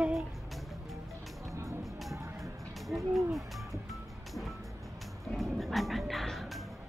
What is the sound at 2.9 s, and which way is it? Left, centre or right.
Speech, centre.